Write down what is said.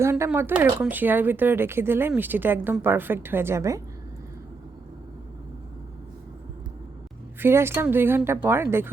ঘন্টা মতো এরকম শিরার ভিতরে রেখে দিলে মিষ্টিটা একদম পারফেক্ট হয়ে যাবে। ফিরে আসলাম 2 ঘন্টা পর। দেখুন।